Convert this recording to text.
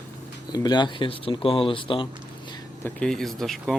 Бляхи з тонкого листа, такий із дашком.